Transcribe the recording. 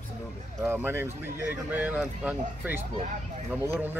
Absolutely. My name's Lee Jaegerman on Facebook, and I'm a little